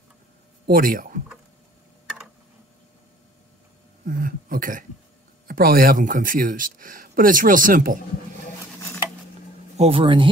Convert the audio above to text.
Audio. Okay, I probably have them confused, but it's real simple. Over in